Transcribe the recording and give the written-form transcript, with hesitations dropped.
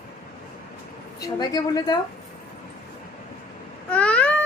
সবাইকে বলে দাও।